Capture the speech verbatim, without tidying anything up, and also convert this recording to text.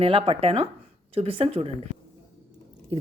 ఎలా పట్టానో చూపిస్తాను చూడండి. ఇది.